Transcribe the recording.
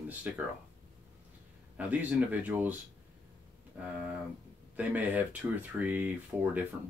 The sticker off. Now these individuals, they may have 2 or 3, 4 different